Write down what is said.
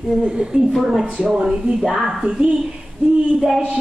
informazioni, di dati, di idee.